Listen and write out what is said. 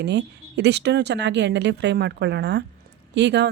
ಇದಿಷ್ಟನ್ನು ಚೆನ್ನಾಗಿ ಎಣ್ಣೆಲಿ ಫ್ರೈ ಮಾಡ್ಕೊಳ್ಳೋಣ. ಈಗ.